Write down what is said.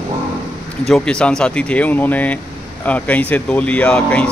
जो किसान साथी थे उन्होंने कहीं से 2 लिया, कहीं।